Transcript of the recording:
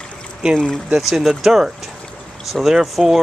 that's in the dirt. So therefore,